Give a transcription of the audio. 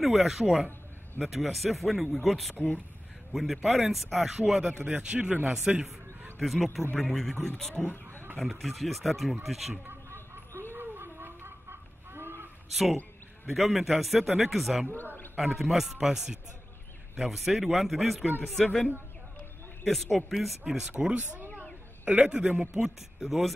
We are sure that we are safe when we go to school, when the parents are sure that their children are safe, there's no problem with going to school and starting on teaching. So the government has set an exam and it must pass it. They have said we want these 27 SOPs in schools. Let them put those.